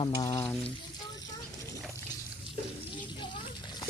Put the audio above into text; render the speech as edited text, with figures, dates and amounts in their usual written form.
Halaman.